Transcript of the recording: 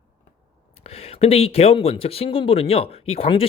근데 이 계엄군, 즉 신군부는요, 이 광주